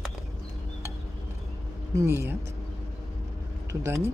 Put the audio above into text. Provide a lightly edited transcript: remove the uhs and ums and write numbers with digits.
Нет. Туда не.